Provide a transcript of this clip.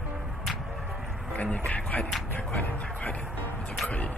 赶紧开快点，开快点，开快点，我就可以。